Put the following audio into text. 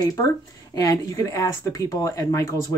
Paper, and you can ask the people at Michael's what